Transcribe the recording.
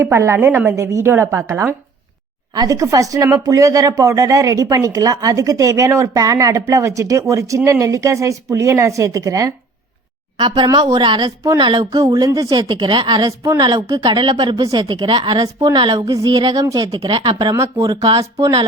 பண்ணலான்னு நம்ம இந்த வீடியோவில் பார்க்கலாம். அதுக்கு ஃபஸ்ட்டு நம்ம புளியோதரை பவுடரை ரெடி பண்ணிக்கலாம். அதுக்கு தேவையான ஒரு பேன் அடுப்பில் வச்சுட்டு ஒரு சின்ன நெல்லிக்காய் சைஸ் புளியை நான் சேர்த்துக்கிறேன். அப்புறமா ஒரு அரை ஸ்பூன் அளவுக்கு உளுந்து சேர்த்துக்கிறேன். அரை ஸ்பூன் அளவுக்கு கடலைப்பருப்பு சேர்த்துக்கிறேன். அரை ஸ்பூன் அளவுக்கு சீரகம் சேர்த்துக்கிறேன். அப்புறமா ஒரு 1/4 ஸ்பூன்.